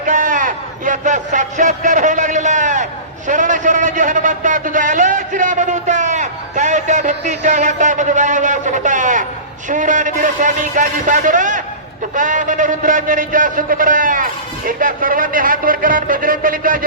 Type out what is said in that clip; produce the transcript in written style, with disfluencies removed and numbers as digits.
का याचा साक्षात्कार होऊ लागलेला आहे. शरण शरण जे हनुमंता, तुझा आलं श्रीरामदूता, काय त्या भक्तीच्या वाटामध्ये जावा सोबता. शूर आणि वीरस्वामी काजी सादर, तुका मन रुद्रांजनीच्या सुकुमरा. एकदा सर्वांनी हात वर करा, बजरंगबलीचा.